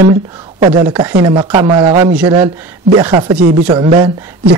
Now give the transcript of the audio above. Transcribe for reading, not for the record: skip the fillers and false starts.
وذلك حينما قام رامي جلال بإخافته بثعبان.